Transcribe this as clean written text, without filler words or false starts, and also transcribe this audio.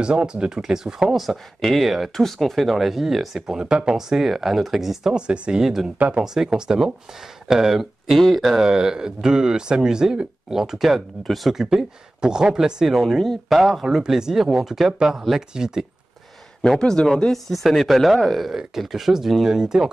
De toutes les souffrances, et tout ce qu'on fait dans la vie, c'est pour ne pas penser à notre existence, essayer de ne pas penser constamment, et de s'amuser, ou en tout cas de s'occuper, pour remplacer l'ennui par le plaisir, ou en tout cas par l'activité. Mais on peut se demander si ça n'est pas là quelque chose d'une inanité encore.